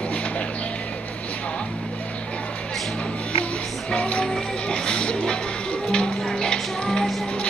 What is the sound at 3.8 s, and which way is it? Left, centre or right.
Music, left.